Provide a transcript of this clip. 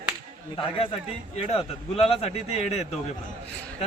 धाग्यासाठी येडे होतात, गुलालासाठी ते येडे आहेत दोघे पण.